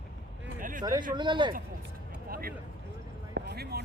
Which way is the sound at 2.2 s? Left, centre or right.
Right.